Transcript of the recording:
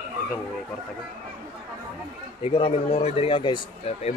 Ikaw mo kwarta ko. Igo ra mi nuroy diri ah, guys.